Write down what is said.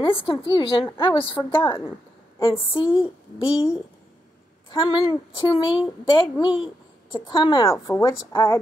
In this confusion, I was forgotten, and C.B. coming to me, begged me to come out, for which I